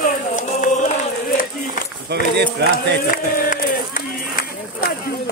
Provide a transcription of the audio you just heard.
Fa vedere, aspetta, aspetta.